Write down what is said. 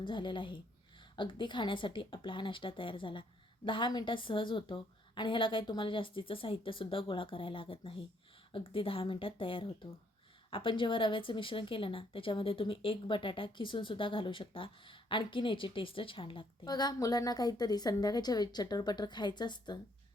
झालेला आहे. अगदी खाण्यासाठी आपला हा नाश्ता तयार झाला. 10 मिनिटात सहज होतो आणि ह्याला काही तुम्हाला जास्तीचं साहित्यसुद्धा गोळा करायला लागत नाही. अगदी 10 मिनिटात तयार होतो. आपण जेव्हा रव्याचं मिश्रण केलं ना, त्याच्यामध्ये तुम्ही एक बटाटा खिसूनसुद्धा घालू शकता, आणखीन याची टेस्ट छान लागते. बघा, मुलांना काहीतरी संध्याकाळच्या वेळेस चटरपटर खायचं असतं.